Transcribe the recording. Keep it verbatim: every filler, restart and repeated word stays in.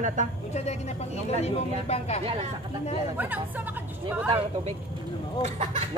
Na ta. Unsa dai ginapangilo nimo may bangka? Diya lang sa kata. Diya lang. Wala unsa maka Joshua. Ni butang ang tubig. Oh.